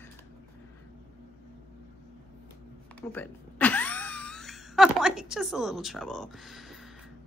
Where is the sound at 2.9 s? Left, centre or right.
Centre.